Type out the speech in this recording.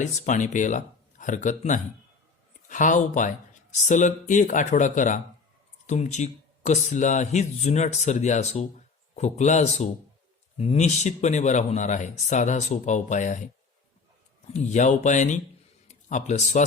पाणी प्यायला हरकत नाही. हा उपाय सलग एक आठवडा करा. तुमची कसलाही जुनाट सर्दी असो, खोकला असो, निश्चितपणे बरा होणार आहे. साधा सोपा उपाय आहे. या उपायाने आपलं स्वास्थ्य.